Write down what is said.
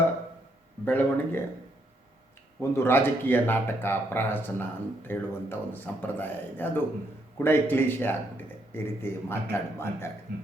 ಬೆಳವಣಿಗೆ ಒಂದು ರಾಜಕೀಯ ನಾಟಕ, ಪ್ರಹಸನ ಅಂತ ಹೇಳುವಂಥ ಒಂದು ಸಂಪ್ರದಾಯ ಇದೆ. ಅದು ಕೂಡ ಈ ಕ್ಲೀಶೆ ಆಗ್ಬಿಟ್ಟಿದೆ ಈ ರೀತಿ ಮಾತಾಡಿ ಮಾತಾಡಿ.